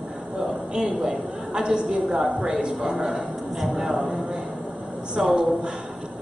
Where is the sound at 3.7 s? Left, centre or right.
Centre.